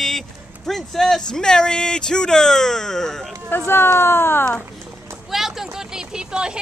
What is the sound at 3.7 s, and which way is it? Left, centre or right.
Speech, left.